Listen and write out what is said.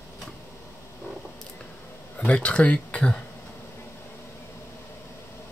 Electrique.